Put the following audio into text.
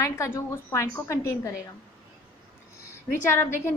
का जो उस पॉइंट को कंटेन करेगा। Which are, अब देखें।